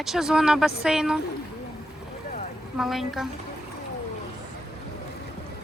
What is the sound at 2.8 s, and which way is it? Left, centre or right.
Speech, centre.